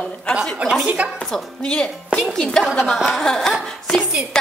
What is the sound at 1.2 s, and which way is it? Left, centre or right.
Speech, centre.